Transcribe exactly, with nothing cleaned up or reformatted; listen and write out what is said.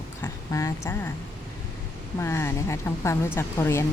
ค่ะ มาจ้า มานะคะทำความรู้จักเหรียญ